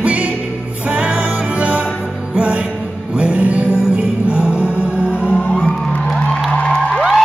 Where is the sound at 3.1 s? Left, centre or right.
Right.